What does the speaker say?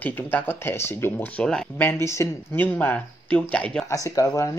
Thì chúng ta có thể sử dụng một số loại men vi sinh, nhưng mà tiêu chảy do axit clavulanic.